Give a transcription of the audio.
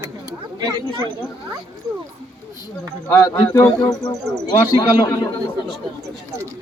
আর দ্বিতীয় ওয়াসিক আলম।